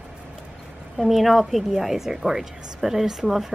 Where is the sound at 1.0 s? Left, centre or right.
Centre.